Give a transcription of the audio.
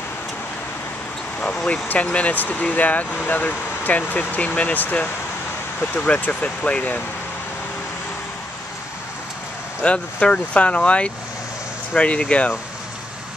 Probably 10 minutes to do that, and another 10-15 minutes to put the retrofit plate in. Well, the third and final light, it's ready to go.